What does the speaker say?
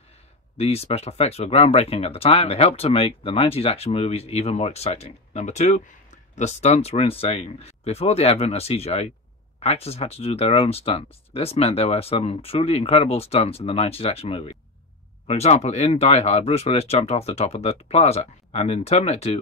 These special effects were groundbreaking at the time. They helped to make the 90s action movies even more exciting. Number 2, the stunts were insane. Before the advent of CGI, actors had to do their own stunts. This meant there were some truly incredible stunts in the 90s action movie. For example, in Die Hard, Bruce Willis jumped off the top of the plaza, and in Terminator 2,